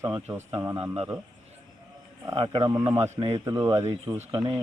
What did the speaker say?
చూస్తామని అన్నారు. అక్కడ ఉన్న మా స్నేహితులు అది చూసుకొని.